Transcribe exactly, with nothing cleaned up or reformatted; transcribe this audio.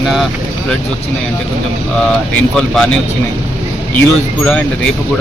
Floods వచ్చినాయి అంటే కొంచెం రెయిన్ఫాల్ బాగానే వచ్చినాయి. ఈ రోజు కూడా అండ్ రేపు కూడా.